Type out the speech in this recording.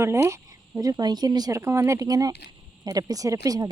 ഒരു പയ്യന്റെ ചെറുക്കൻ വന്നിട്ടിങ്ങനെ എരപ്പിച്ചെരപ്പിച്ച്.